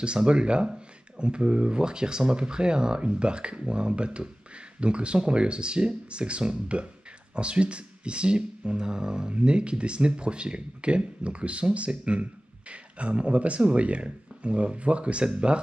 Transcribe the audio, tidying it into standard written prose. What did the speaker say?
Ce symbole-là, on peut voir qu'il ressemble à peu près à une barque ou à un bateau. Donc le son qu'on va lui associer, c'est le son B. Ensuite, ici, on a un nez qui est dessiné de profil. Okay, donc le son, c'est N. On va passer aux voyelles. On va voir que cette barre,